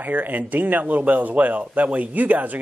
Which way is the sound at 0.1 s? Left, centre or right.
Right.